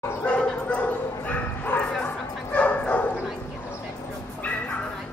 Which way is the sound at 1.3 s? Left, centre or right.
Left.